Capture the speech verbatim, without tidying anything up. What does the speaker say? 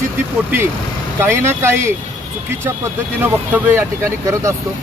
पोटी काही ना काही चुकीच्या पद्धतीनं वक्तव्य या ठिकाणी करत असतो.